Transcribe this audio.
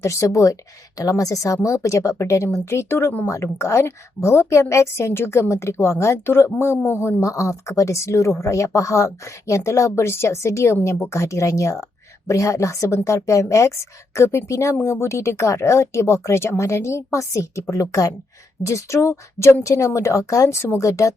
Tersebut. Dalam masa sama, Pejabat Perdana Menteri turut memaklumkan bahawa PMX yang juga Menteri Kewangan turut memohon maaf kepada seluruh rakyat Pahang yang telah bersiap sedia menyambut kehadirannya. Berehatlah sebentar PMX, kepimpinan mengemudi negara di bawah Kerajaan Madani masih diperlukan. Justru, Jom Channel mendoakan semoga Datuk